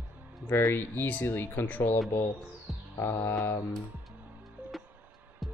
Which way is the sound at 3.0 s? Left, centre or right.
Left.